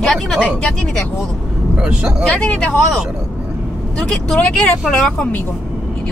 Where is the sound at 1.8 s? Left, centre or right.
Centre.